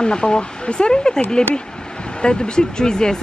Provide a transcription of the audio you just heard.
Napabo. Bisari thakile bi tai tu bishi choosy ase.